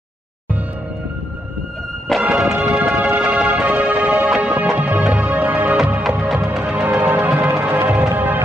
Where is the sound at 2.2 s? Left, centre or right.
Right.